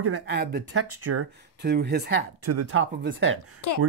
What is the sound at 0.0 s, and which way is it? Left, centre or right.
Speech, right.